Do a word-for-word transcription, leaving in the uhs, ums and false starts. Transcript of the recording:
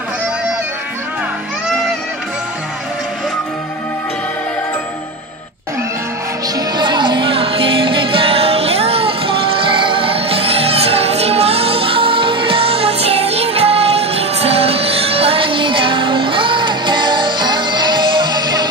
世界变得更辽阔。从今往后，让我牵你带你走，换你当我的宝贝。